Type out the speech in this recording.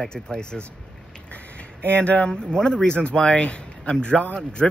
Places. And one of the reasons why I'm driven